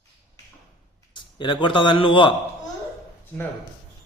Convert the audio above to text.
ఎరగొడతావు నువ్వు. చిన్నగా పెట్టు.